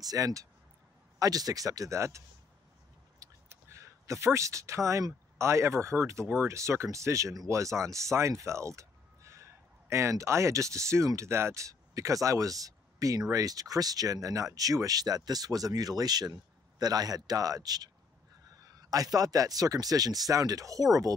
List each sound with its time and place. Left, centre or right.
0.0 s speech: right